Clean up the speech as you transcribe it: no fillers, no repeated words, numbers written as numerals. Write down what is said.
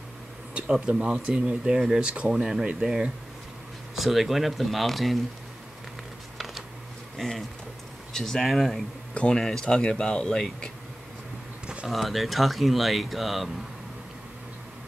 Up the mountain right there. There's Conan right there. So they're going up the mountain, and Chizana and Conan is talking about like, they're talking like,